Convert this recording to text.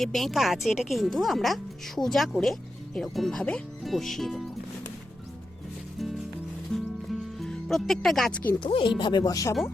বেঁকা আছে এটা কিন্তু আমরা সোজা করে এরকমভাবে বসিয়ে দেবো। প্রত্যেকটা গাছ কিন্তু এইভাবে বসাবো।